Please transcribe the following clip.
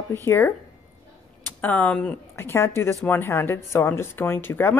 Here. I can't do this one-handed, so I'm just going to grab my